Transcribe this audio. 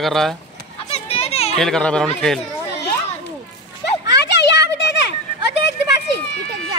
कर रहा है? खेल कर रहा है वरुण, खेल। आजा यहाँ भी दे दे और देख दीपाक्षी।